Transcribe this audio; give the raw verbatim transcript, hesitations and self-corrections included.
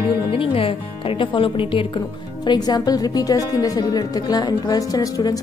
வந்து நீங்கள் கரெக்டாக ஃபாலோ பண்ணிகிட்டே இருக்கணும். ஃபார் எக்ஸாம்பிள், ரிப்பீட்டர்ஸ்க்கு இந்த ஷெடியூல் எடுத்துக்கலாம் and twelfth standard students.